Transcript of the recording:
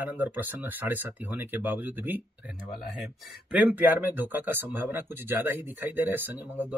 आनंद और प्रसन्न साढ़े साती होने के बावजूद भी रहने वाला है। प्रेम प्यार में धोखा का संभावना कुछ ज्यादा ही दिखाई दे रहा है। शनि मंगल।